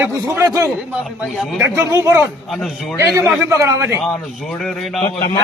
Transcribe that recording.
પૂછવું પડે થોડું. જડજો હું ભરો. અને જોડે એ માફી પકડાવે છે. હા, અને જોડે રહીને આ.